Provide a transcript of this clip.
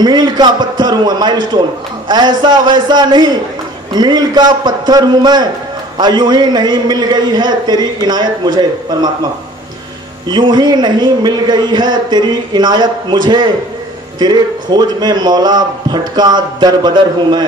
मील का पत्थर हूं मैं, माइलस्टोन, ऐसा वैसा नहीं, मील का पत्थर हूं मैं। यूं ही नहीं मिल गई है तेरी इनायत मुझे, परमात्मा, यूं ही नहीं मिल गई है तेरी इनायत मुझे, तेरे खोज में मौला भटका दर बदर हूं मैं।